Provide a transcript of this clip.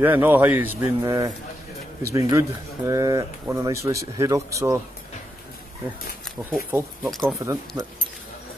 Yeah, no, he's been good. Won a nice race at Haydock, so yeah, we're hopeful, not confident, but.